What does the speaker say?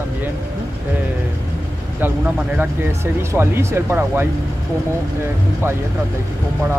También, de alguna manera, que se visualice el Paraguay como un país estratégico para.